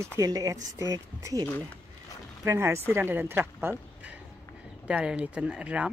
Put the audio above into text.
Till ett steg till. På den här sidan är det en trappa upp. Där är en liten ramp.